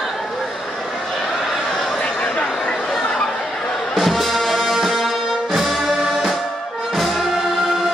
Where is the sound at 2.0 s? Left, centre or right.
Left.